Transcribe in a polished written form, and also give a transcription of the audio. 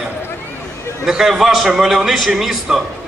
Нехай ваше мальовниче місто.